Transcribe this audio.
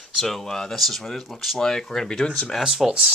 So this is what it looks like. We're going to be doing some Asphalt.